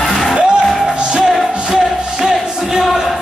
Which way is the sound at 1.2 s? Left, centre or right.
Centre.